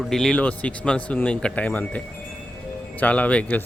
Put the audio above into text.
ఢిల్లీలో 6 మంత్స్ ఉంది ఇంకా టైం అంతే. చాలా వెహికల్స్.